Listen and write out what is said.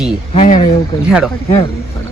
હા હેડો, એવું કરીએ. હેડો. હેડો.